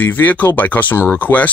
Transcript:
The vehicle by customer request.